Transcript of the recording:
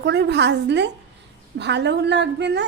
করে ভাজলে ভালোও লাগবে না।